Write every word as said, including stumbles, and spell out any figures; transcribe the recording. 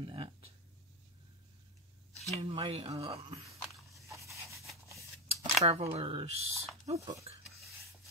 That in my um, Traveler's Notebook.